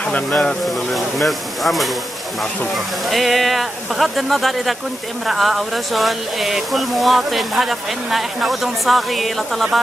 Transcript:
الناس تتعاملوا مع السلطة. بغض النظر إذا كنت امرأة أو رجل، كل مواطن الهدف عندنا إحنا أذن صاغية لطلبات.